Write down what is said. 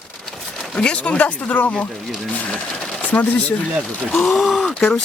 Вешкум дасты другому. Смотри, что. Короче,